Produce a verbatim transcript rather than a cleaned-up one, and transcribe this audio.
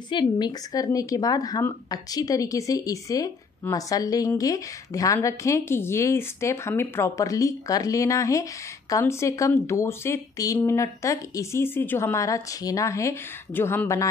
इसे मिक्स करने के बाद हम अच्छी तरीके से इसे मसल लेंगे। ध्यान रखें कि ये स्टेप हमें प्रॉपरली कर लेना है। कम से कम दो से तीन मिनट तक इसी से जो हमारा छेना है जो हम बना।